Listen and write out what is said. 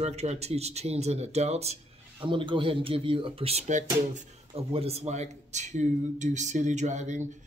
Instructor, I teach teens and adults. I'm going to go ahead and give you a perspective of what it's like to do city driving.